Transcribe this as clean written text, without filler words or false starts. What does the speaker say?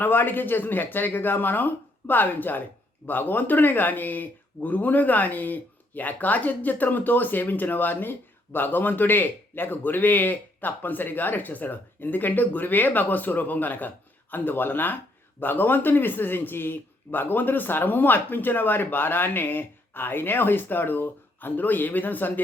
మానవాళికి చేసిన హెచ్చరికగా మనం భావించాలి. భగవంతుడిని కానీ గురువును కానీ ఏకాచిత్రముతో సేవించిన వారిని భగవంతుడే లేక గురువే తప్పనిసరిగా రక్షిస్తాడు. ఎందుకంటే గురువే భగవత్ స్వరూపం కనుక. అందువలన భగవంతుని విశ్వసించి భగవంతుని సర్వము అర్పించిన వారి భారాన్ని ఆయనే వహిస్తాడు. అందులో ఏ విధంగా సందేహం.